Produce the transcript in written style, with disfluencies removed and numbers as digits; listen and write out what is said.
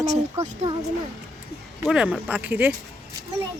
কষ্ট হবে না। ওরে আমার পাখি রে। মানে।